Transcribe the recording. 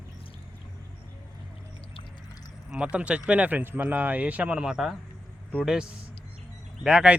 మొత్తం చచ్చిపోయినాయి ఫ్రెండ్స్. మొన్న వేసామన్నమాట 2 days back.